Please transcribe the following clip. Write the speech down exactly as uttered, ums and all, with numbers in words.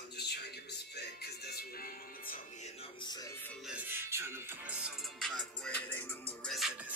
I'm just trying to get respect, cause that's what my mama taught me, and I won't settle for less. Trying to put us on the block where it ain't no more residents.